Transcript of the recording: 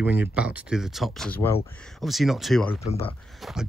When you're about to do the tops as well, obviously not too open, but I